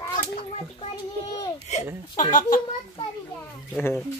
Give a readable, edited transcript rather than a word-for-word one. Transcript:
शादी मत करिए, शादी मत करिए।